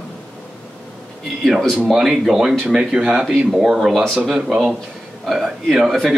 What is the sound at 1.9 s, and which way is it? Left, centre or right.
Speech, centre.